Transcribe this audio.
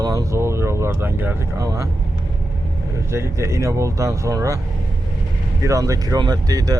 Zaman zor yollardan geldik ama özellikle İnebolu'dan sonra bir anda kilometreyi de